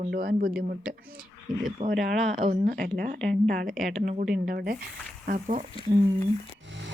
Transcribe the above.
കൊണ്ടുപോകാൻ ബുദ്ധിമുട്ട്. ഇതിപ്പോൾ ഒരാൾ ഒന്ന് അല്ല, രണ്ടാൾ, ഏട്ടനും കൂടി ഉണ്ട് അവിടെ. അപ്പോൾ.